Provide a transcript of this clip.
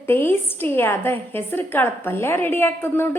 ಟೇಸ್ಟಿಯಾದ ಹೆಸರು ಕಾಳು ಪಲ್ಯ ರೆಡಿ ಆಗ್ತದ ನೋಡ್ರಿ.